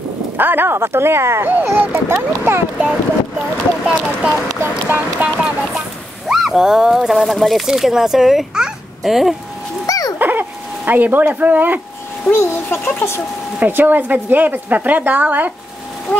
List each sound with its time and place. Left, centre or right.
0.4 s a woman's voice: right
3.3 s speech: centre
4.8 s a woman's voice: right
5.6 s speech: centre
9.8 s a sound: left
10.1 s a sound: right
10.9 s a woman's voice: right
12.3 s speech: left
13.6 s a woman's voice: right
16.1 s speech: left